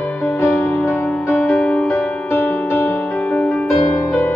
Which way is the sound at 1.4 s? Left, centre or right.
Left.